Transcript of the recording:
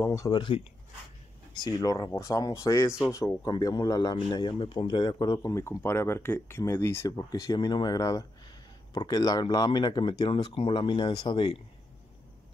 Vamos a ver si lo reforzamos esos o cambiamos la lámina. Ya me pondré de acuerdo con mi compadre a ver qué me dice, porque si a mí no me agrada. Porque la lámina que metieron es como lámina esa de...